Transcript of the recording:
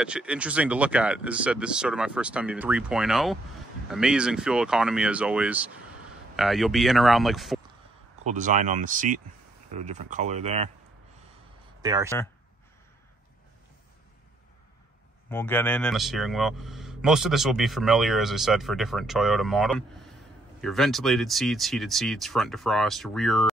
It's interesting to look at. As I said, this is sort of my first time even 3.0. Amazing fuel economy as always. You'll be in around like 4. Cool design on the seat. Bit of a different color there. They are here. We'll get in the steering wheel. Most of this will be familiar, as I said, for different Toyota model. Your ventilated seats, heated seats, front defrost, rear.